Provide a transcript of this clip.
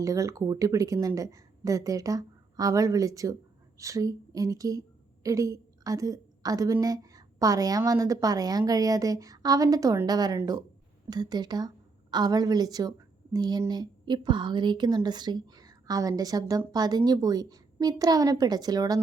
പല്ലുകൾ കൂട്ടിപ്പിടിക്കുന്നുണ്ട്. ദത്തേട്ടാ, അവൾ വിളിച്ചു. ശ്രീ, എനിക്ക് എടി അത് അത് പിന്നെ പറയാൻ വന്നത് പറയാൻ കഴിയാതെ അവന്റെ തൊണ്ട വരണ്ടു. ദത്തേട്ടാ, അവൾ വിളിച്ചു. നീ എന്നെ ഇപ്പം ആഗ്രഹിക്കുന്നുണ്ടോ ശ്രീ? അവന്റെ ശബ്ദം പതിഞ്ഞുപോയി. മിത്ര അവനെ പിടച്ചിലോടെ.